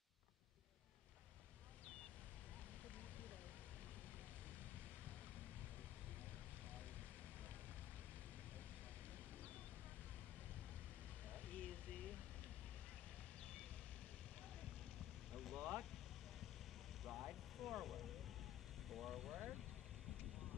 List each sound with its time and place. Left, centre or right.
11.3 s a sound: left
15.3 s vehicle: centre
17.0 s vehicle: centre